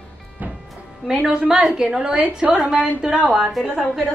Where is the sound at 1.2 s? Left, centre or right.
Right.